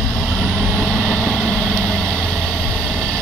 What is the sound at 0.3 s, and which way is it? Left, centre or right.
Vehicle, left.